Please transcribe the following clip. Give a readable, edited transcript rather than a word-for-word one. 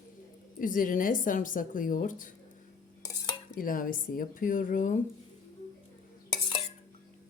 Üzerine sarımsaklı yoğurt ilavesi yapıyorum.